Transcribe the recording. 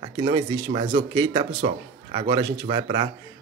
Aqui não existe mais ok, tá, pessoal? Agora a gente vai para